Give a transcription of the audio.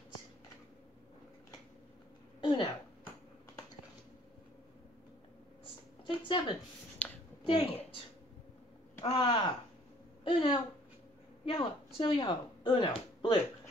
Uno. Take 7. Dang it. Ah. Uno. Yellow. Still yellow. Uno. Blue.